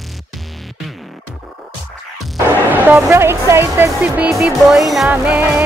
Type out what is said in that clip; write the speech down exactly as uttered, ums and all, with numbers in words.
Sobrang excited si baby boy namin.